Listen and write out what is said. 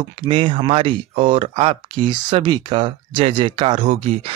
में हमारी और आपकी सभी का जय जयकार होगी।